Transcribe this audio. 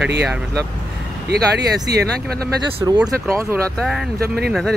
खड़ी है यार। मतलब ये गाड़ी ऐसी है ना कि मतलब मैं जस्ट रोड से क्रॉस हो रहा था एंड जब मेरी नज़र।